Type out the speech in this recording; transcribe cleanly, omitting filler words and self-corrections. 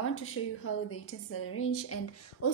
I want to show you how the utensils are arranged, and also.